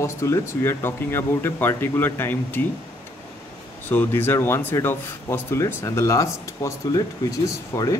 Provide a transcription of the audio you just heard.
Postulates, we are talking about a particular time t. So these are one set of postulates, and the last postulate, which is for a